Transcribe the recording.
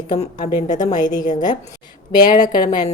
அப்படின்றத ஐதீகங்க. வியாழக்கிழமை.